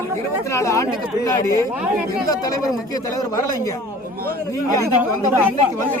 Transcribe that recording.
24 ஆண்டுக்கு பின்னாடி எந்த தலைவர் முக்கிய தலைவர் வரல இங்க. நீங்க அன்னைக்கு வந்தப்ப இன்னைக்கு வந்து.